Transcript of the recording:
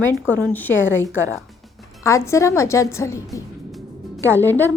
Comment करून शेअरही करा. आज जरा मजाच झाली. कॅलेंडर.